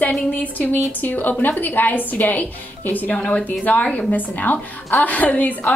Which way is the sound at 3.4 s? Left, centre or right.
Left.